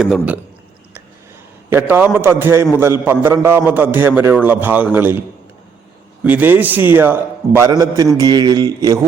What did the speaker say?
ുണ്ട്. 8-ാമത്തെ അധ്യായം മുതൽ 12-ാമത്തെ അധ്യായം വരെയുള്ള ഭാഗങ്ങളിൽ വിദേശീയ ഭരണത്തിന് കീഴിൽ.